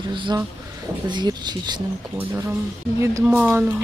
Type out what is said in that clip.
Бірюза з гірчичним кольором. Від манго.